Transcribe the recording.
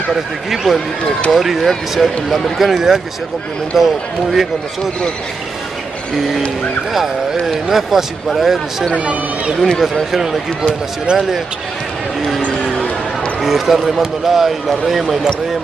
Para este equipo, el jugador ideal, el americano ideal que se ha complementado muy bien con nosotros. Y nada, no es fácil para él ser el único extranjero en un equipo de nacionales y estar remándola y la rema y la rema.